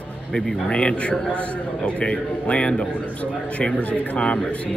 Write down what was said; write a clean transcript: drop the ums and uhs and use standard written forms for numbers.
Maybe ranchers, okay, landowners, chambers of commerce.